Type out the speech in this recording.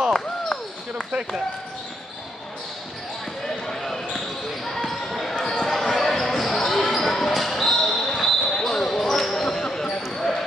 You could have picked it.